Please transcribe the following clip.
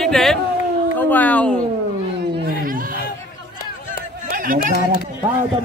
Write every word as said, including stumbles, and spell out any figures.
Dứt điểm không vào. Một.